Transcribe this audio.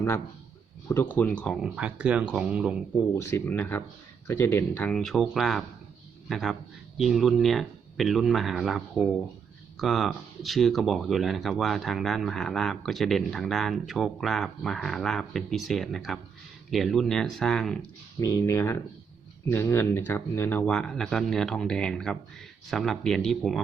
ำหรับพุทธคุณของพระเครื่องของหลวงปู่สิมนะครับ ก็จะเด่นทางโชคลาภ นะครับ ยิ่งรุ่นเนี้ยเป็นรุ่นมหาลาโภ ก็ชื่อก็บอกอยู่แล้วนะครับ ว่าทางด้านมหาลาภก็จะเด่นทางด้านโชคลาภมหาลาภเป็นพิเศษนะครับ เหรียญรุ่นนี้สร้างมีเนื้อ เงินนะครับ เนื้อนวะ แล้วก็เนื้อทองแดงนะครับสำหรับเหรียญที่ผมเอา